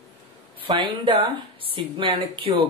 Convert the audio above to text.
Find the sigma n cube.